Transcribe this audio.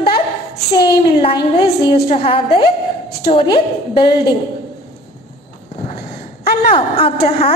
That same in line ways they used to have their story building. And now after